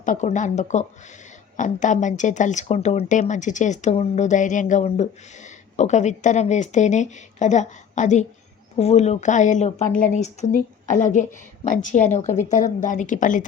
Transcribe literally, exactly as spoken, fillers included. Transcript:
తప్పకుండా అనుకో. అంతా మంచే తలుచుకుంటూ ఉంటే మంచి చేస్తూ ఉండు, ధైర్యంగా ఉండు. ఒక విత్తనం వేస్తేనే కదా అది పువ్వులు, కాయలు, పండ్లని ఇస్తుంది. అలాగే మంచి అని ఒక విత్తనం, దానికి ఫలితం.